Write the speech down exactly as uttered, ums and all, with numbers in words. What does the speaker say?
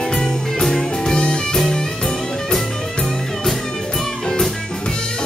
(no speech)